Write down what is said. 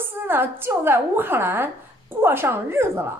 斯呢就在乌克兰过上日子了。